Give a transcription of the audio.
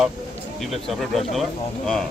దీంట్లో సపరేట్ రాసినావా?